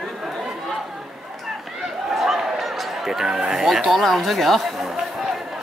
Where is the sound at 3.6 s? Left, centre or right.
Centre.